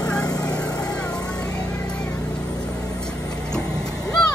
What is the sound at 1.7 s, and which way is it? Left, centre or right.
Vehicle, centre.